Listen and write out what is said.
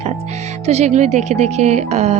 কাজ। তো সেগুলোই দেখে দেখে।